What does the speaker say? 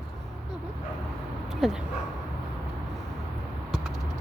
Hadi.